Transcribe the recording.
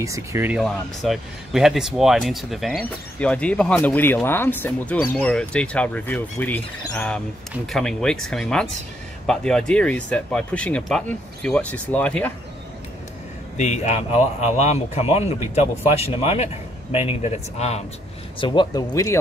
Security alarm. So we had this wired into the van. The idea behind the WIDI alarms, and we'll do a more detailed review of WIDI in coming weeks, coming months, but the idea is that by pushing a button, if you watch this light here, the alarm will come on. It'll be double flash in a moment, meaning that it's armed. So what the WIDI